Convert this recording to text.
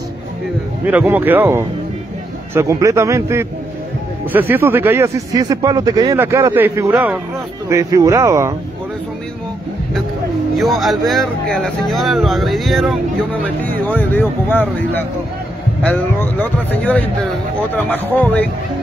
Mira cómo ha quedado. O sea, completamente. O sea, si esto te caía, si ese palo te caía en la cara, te desfiguraba. Te desfiguraba. Por eso mismo, yo al ver que a la señora lo agredieron, yo me metí, oye, le digo cobarde, y la otra señora, otra más joven,